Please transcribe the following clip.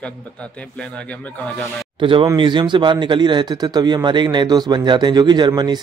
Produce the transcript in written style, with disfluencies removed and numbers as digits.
बताते हैं प्लान आगे हमें कहाँ जाना है। तो जब हम म्यूजियम से बाहर निकल ही रहे थे तो तभी हमारे एक नए दोस्त बन जाते हैं जो कि जर्मनी।